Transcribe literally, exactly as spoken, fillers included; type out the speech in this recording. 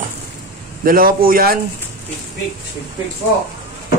Dalawa po yan. Pik, pik, pik, pik po.